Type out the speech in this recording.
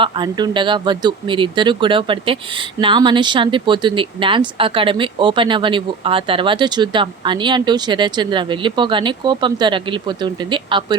అంటుండగా, వద్దు, మీరిద్దరూ గొడవ పడితే నా మనశ్శాంతి పోతుంది, dance academy open అవ్వనివ్వు, ఆ తర్వాత చూద్దాం అని అంటూ శరత్చంద్ర వెళ్ళిపోగానే కోపంతో రగిలిపోతూ ఉంటుంది అపూర్వ.